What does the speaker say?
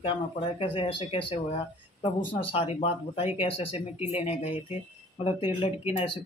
में पड़ा, कैसे ऐसे कैसे होया। तब उसने सारी बात बताई कि ऐसे ऐसे मिट्टी लेने गए थे, मतलब तेरी लड़की ने ऐसे।